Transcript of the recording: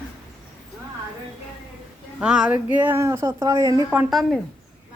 ఆరోగ్య సూత్రాలు ఇవన్నీ కొంటాను నేను.